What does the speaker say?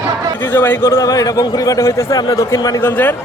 ঐতিহ্যবাহী গরু দাবার এটা বংখুরি বাটে হইতেছে আপনার দক্ষিণ মানিকগঞ্জের।